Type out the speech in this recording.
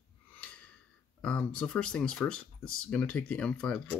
So first things first, is going to take the M5 bolt.